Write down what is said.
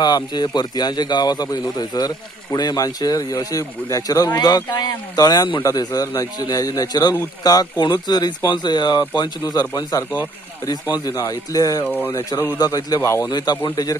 आमचे परतियांचे गांव आसा पळय न्हू, थंयसर पुणे मानशेर अशी नॅचरल उदक तळ्यान म्हणटा थंयसर नॅचरल उदकाक कोणूच रिस्पॉन्स, पंच न्हू सरपंच सारको रिस्पॉन्स दिना. इतले नॅचरल उदक इतले व्हांवोन वयता, पूण तेजेर.